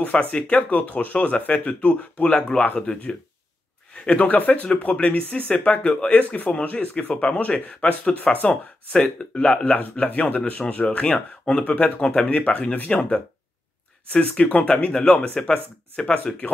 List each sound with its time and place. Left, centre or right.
0.0 s speech: left
3.9 s a sound: left
4.2 s speech: left
5.8 s speech: centre
8.9 s speech: left